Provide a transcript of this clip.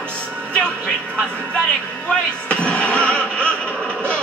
Stupid, pathetic waste!